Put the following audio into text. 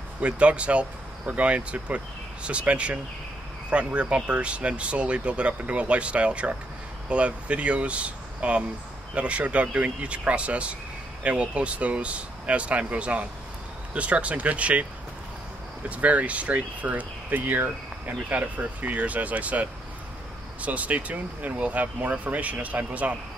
With Doug's help, we're going to put suspension, front and rear bumpers, and then slowly build it up into a lifestyle truck. We'll have videos that'll show Doug doing each process, and we'll post those as time goes on. This truck's in good shape. It's very straight for the year, and we've had it for a few years, as I said. So stay tuned, and we'll have more information as time goes on.